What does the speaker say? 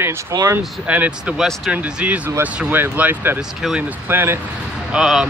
Change forms, and it's the Western disease, the Western way of life that is killing this planet.